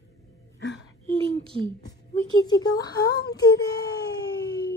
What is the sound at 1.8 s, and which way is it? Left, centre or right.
Speech, centre.